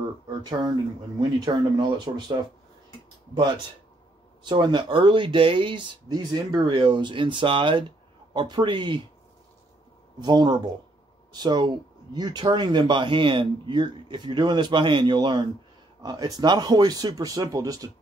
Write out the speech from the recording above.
are turned and when you turn them and all that sort of stuff. But so in the early days, these embryos inside are pretty vulnerable. So you turning them by hand, if you're doing this by hand, you'll learn. It's not always super simple just to